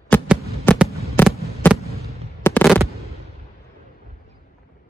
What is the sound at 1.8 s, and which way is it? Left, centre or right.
Fireworks, centre.